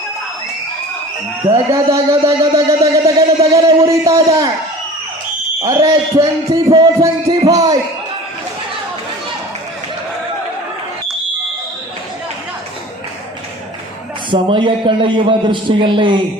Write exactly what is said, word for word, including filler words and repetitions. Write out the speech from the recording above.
ದಗ ದಗ ದಗ ದಗ ದಗ ದಗನ ದಗನ ಉರಿತಾ ಇದೆ. ಅರೆ, twenty four twenty five. ಸಮಯ ಕಳೆಯುವ ದೃಷ್ಟಿಯಲ್ಲಿ.